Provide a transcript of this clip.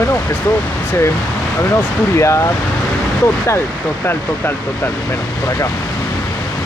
Bueno, esto se ve, hay una oscuridad total, total, total, total. Bueno, por acá.